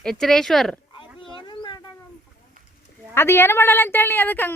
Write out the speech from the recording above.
ಎಚ್ಚರೇಶ್ವರ್. ಅದು ಏನು ಮಾಡಲ್ಲ ಅಂತೇಳಿ ಅದಕ್ಕೆ.